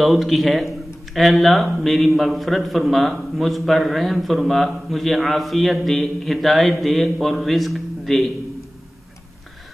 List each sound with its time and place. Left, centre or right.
0.0 s a man's voice: centre